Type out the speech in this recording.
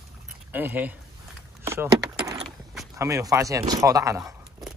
哎嘿，是，还没有发现超大的。